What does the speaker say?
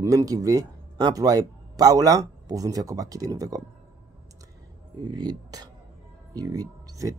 Menm ki vle anplwaye pa w la pou vin fè kòb ak Kite Nou Fè Kòb. 8, 8, 21.